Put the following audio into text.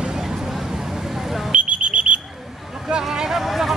เครื่องอะไรครับเครื่อง